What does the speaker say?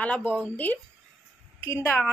చాలా బాగుంది. కింద.